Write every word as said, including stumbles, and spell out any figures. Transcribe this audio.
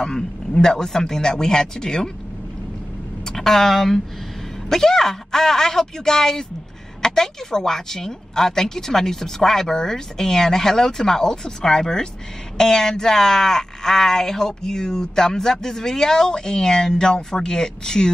Um, that was something that we had to do. Um, but yeah, uh, I hope you guys, I thank you for watching. Uh, thank you to my new subscribers and hello to my old subscribers. And, uh, I hope you thumbs up this video and don't forget to